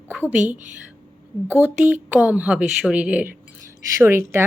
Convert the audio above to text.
খুবই গতি কম হবে শরীরের, শরীরটা।